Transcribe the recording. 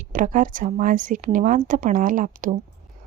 प्रकारचा मानसिक निवांतपणा लाभतो.